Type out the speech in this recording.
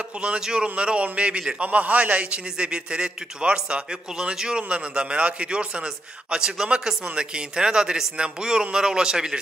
Kullanıcı yorumları olmayabilir ama hala içinizde bir tereddüt varsa ve kullanıcı yorumlarını da merak ediyorsanız açıklama kısmındaki internet adresinden bu yorumlara ulaşabilirsiniz.